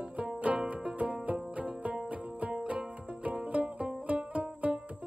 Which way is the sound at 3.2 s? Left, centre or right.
Right.